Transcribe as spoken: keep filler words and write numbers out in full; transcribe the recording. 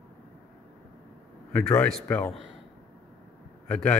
A dry spell. A day.